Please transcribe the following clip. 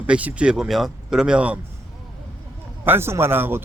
110조에 보면 그러면 발송만 하고.